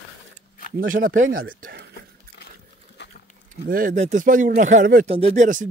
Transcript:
Men de tjänar pengar, vet du. Det är inte spanjorerna själva utan det är deras.